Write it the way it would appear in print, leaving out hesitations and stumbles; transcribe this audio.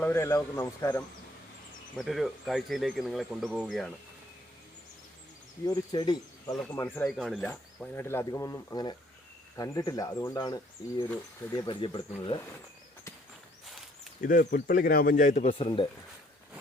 എല്ലാവർക്കും നമസ്കാരം. മറ്റൊരു കാഴ്ചയിലേക്ക് നിങ്ങളെ കൊണ്ടുപോവുകയാണ്. ഈ ഒരു ചെടി പലർക്കും മനസ്സിലായി കാണില്ല. വയനാട്ടിൽ അധികമൊന്നും അങ്ങനെ കണ്ടിട്ടില്ല. അതുകൊണ്ടാണ് ഈ ഒരു ചെടിയെ പരിചയപ്പെടുത്തുന്നത്. ഇത് പുൽപ്പള്ളി ഗ്രാമപഞ്ചായത്ത് പ്രസിഡന്റ്.